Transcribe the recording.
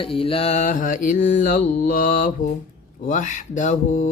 ইলাহা ইল্লাল্লাহু ওয়াহদাহু।